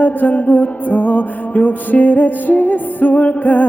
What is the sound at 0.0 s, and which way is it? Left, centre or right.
Music, left.